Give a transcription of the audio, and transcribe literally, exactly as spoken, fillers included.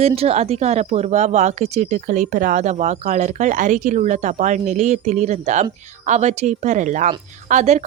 இன்று அதிகாரப்பூர்வ வாக்குச்சீட்டுகளை பெறாத வாக்காளர்கள் அருகிலுள்ள தபால் நிலையத்திலிருந்து அவற்றை பெறலாம். அதற்கு.